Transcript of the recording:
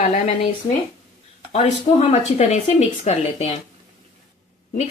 डाला है मैंने इसमें, और इसको हम अच्छी तरह से मिक्स कर लेते हैं। मिक्स।